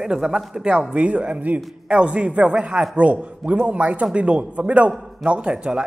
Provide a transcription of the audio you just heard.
Sẽ được ra mắt tiếp theo, ví dụ LG Velvet 2 Pro, một cái mẫu máy trong tin đồn và biết đâu nó có thể trở lại.